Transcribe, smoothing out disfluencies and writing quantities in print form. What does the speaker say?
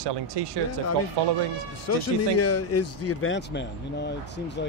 Selling T-shirts, they've got followings. Social media is the advanced man. You know, it seems like.